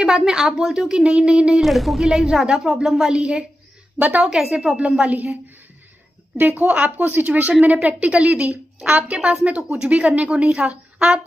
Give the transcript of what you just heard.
बाद में आप बोलते हो कि नहीं नहीं नहीं, लड़कों की लाइफ ज्यादा प्रॉब्लम वाली है। बताओ कैसे प्रॉब्लम वाली है? देखो, आपको सिचुएशन मैंने प्रैक्टिकली दी, आपके पास में तो कुछ भी करने को नहीं था। आपको।